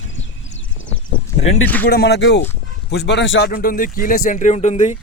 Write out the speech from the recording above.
రెండింటికి కూడా మనకు push button start ఉంటుంది, కీలెస్ ఎంట్రీ ఉంటుంది.